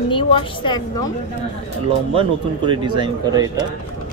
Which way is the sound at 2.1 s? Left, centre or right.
Centre.